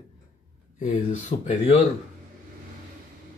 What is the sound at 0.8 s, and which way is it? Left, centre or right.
Speech, left.